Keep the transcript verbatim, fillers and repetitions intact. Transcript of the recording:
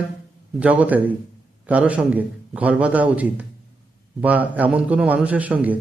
জগতেরই কারো সঙ্গে ঘর বাঁধা উচিত, বা এমন কোনো মানুষের সঙ্গে।